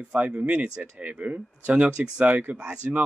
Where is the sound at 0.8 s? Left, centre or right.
Right.